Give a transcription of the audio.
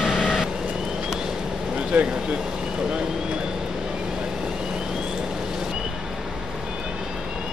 Skal vi se en gang til.